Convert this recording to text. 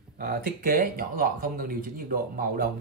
Thiết kế nhỏ gọn, không cần điều chỉnh nhiệt độ, màu đồng.